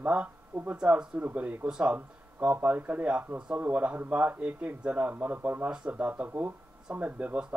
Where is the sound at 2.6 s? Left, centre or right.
Right.